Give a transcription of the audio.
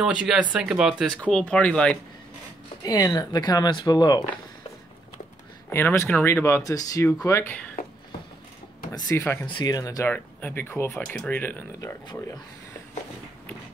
What you guys think about this cool PartyLite in the comments below. And I'm just going to read about this to you quick. Let's see if I can see it in the dark. That'd be cool if I could read it in the dark for you.